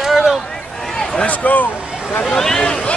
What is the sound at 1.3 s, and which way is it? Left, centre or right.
Speech, left.